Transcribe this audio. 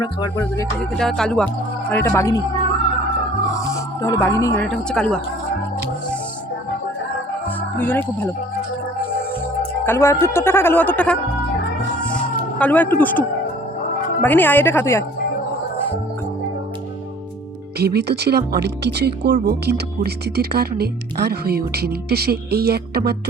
খাওয়ার পর ওদেরকে এটা কালুয়া আর এটা বাঘিনী। এটা হলো বাঘিনী আর এটা হচ্ছে কালুয়া। দুজনেই খুব ভালো। কালুয়া তুই তোরটা খা, কালুয়া তোরটা খা। কালুয়া একটু দুষ্টু। বাঘিনী আয়, এটা খা তুই, আয়। ভেবে তো ছিলাম অনেক কিছুই করব, কিন্তু পরিস্থিতির কারণে আর হয়ে ওঠেনি। শেষে এই একটা মাত্র।